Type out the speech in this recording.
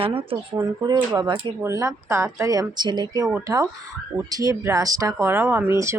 জানো তো, ফোন করে ওর বাবাকে বললাম তাড়াতাড়ি আমার ছেলেকে ওঠাও, উঠিয়ে ব্রাশটা করাও, আমি এসে।